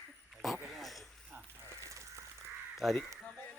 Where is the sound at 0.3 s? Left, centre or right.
Centre.